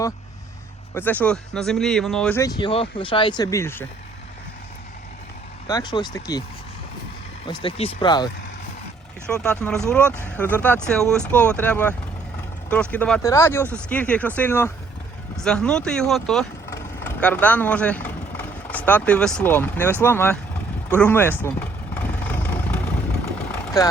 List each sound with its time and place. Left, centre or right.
0.9 s speech: centre
5.6 s speech: centre
7.6 s speech: left
9.3 s speech: centre
21.0 s vehicle: centre